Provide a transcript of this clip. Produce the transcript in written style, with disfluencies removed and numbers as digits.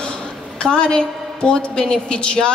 Care pot beneficia.